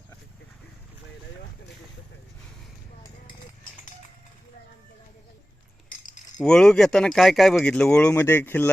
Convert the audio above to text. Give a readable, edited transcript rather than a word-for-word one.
वळू घेताना काय काय बघितलं वळूमध्ये? खिल्ला.